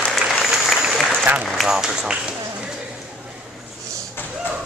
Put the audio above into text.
The counting was off or something.